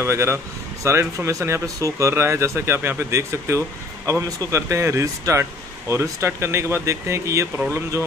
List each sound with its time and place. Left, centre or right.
0.0 s speech: right